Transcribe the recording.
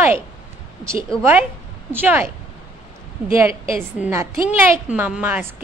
J-O-Y, joy. There is nothing like Mama's.